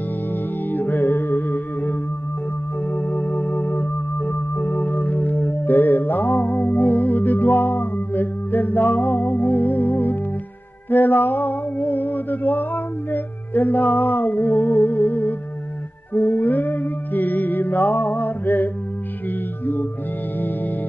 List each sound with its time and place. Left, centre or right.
0.7 s music: left
2.9 s organ: left
4.6 s music: left